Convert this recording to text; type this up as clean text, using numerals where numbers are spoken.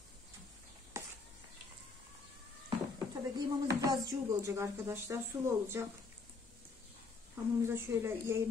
Tabii kıymamız biraz cıvık olacak arkadaşlar. Sulu olacak. Hamurumuza şöyle yayın.